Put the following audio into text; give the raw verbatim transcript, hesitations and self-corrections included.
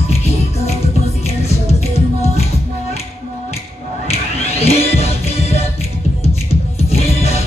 Here go the boys, we gonna show a little more. Hit it up, hit it up. Hit it up.